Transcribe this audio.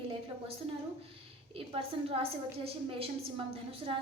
మీ లైఫ్లోకి వస్తున్నారు. ఈ పర్సన్ రాశి వచ్చేసి మేషం, సింహం, ధనుసు రాశి.